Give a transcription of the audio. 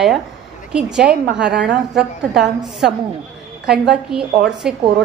कि जय महाराणा रक्तदान समूह खंडवा की ओर से कोरोना।